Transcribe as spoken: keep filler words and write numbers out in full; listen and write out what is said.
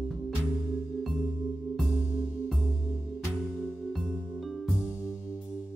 (no speech)